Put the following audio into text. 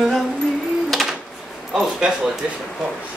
Oh, special edition, of course.